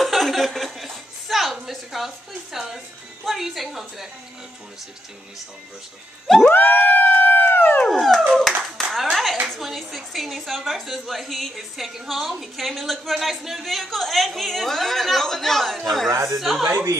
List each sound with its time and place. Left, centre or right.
0.0 s chuckle: centre
3.3 s a sound: centre
6.2 s a woman's voice: centre
6.5 s a sound: left
6.8 s howl: left
7.8 s dog: centre
8.4 s a woman's voice: centre
16.1 s speech: right
16.3 s a woman's voice: centre